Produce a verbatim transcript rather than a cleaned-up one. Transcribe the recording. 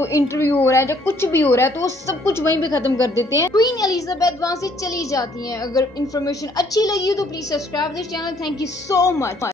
Interview हो रहा है या कुछ भी हो रहा है, तो वो सब कुछ वहीं पे खत्म कर देते हैं। क्वीन एलिजाबेथ वहां से चली जाती हैं। अगर इन्फॉर्मेशन अच्छी लगी हो तो please subscribe this channel. Thank you so much.